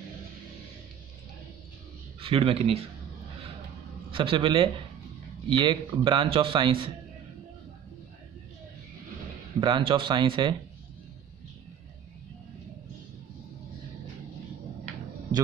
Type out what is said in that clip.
Fluid mechanics सबसे पहले ये एक branch of science है। जो